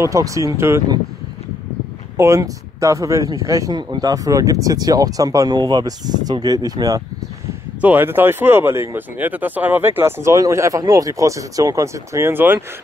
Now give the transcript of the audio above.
Toxinen töten. Und dafür werde ich mich rächen und dafür gibt es jetzt hier auch Zampanova bis zum geht nicht mehr. So, hättet ihr euch früher überlegen müssen. Ihr hättet das doch einmal weglassen sollen und euch einfach nur auf die Prostitution konzentrieren sollen.